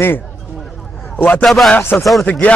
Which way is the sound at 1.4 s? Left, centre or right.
Centre.